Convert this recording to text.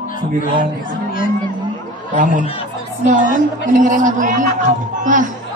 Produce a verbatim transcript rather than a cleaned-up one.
Sendirian gitu. Sendirian dan Lamun. Bangun mendengarin lagu ini. Wah.